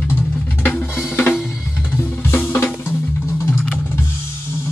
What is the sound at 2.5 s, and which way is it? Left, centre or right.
Drum, left.